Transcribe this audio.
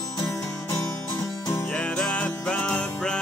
Ja, dat Waldbrand.